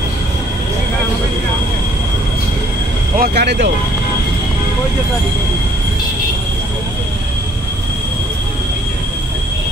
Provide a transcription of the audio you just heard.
ও কাটে দাও।